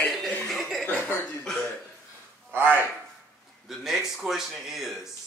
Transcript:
All right. The next question is.